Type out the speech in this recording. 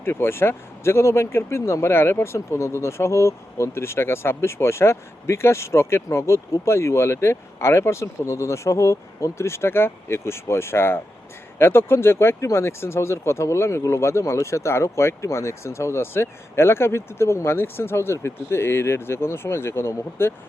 পয়সা। যে কোনো ব্যাংকের পিন নাম্বারে 2.5% প্রণোদনা সহ 29 টাকা 26 পয়সা। বিকাশ, রকেট, নগদ, উপায় ওয়ালেটে 2.5% প্রণোদনা সহ 29 টাকা 21 পয়সা। এতক্ষণ যে কয়েকটি মানি এক্সচেঞ্জ হাউসের কথা বললাম, এগুলো বাদে মালয়েশিয়াতে আরও কয়েকটি money exchange house আছে। এলাকা ভিত্তিতে এবং মানি এক্সচেঞ্জ হাউসের ভিত্তিতে এই রেট যে কোনো সময় যে কোনো মুহূর্তে।